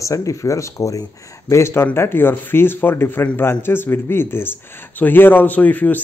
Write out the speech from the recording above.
If you are scoring. Based on that, your fees for different branches will be this. So here also, if you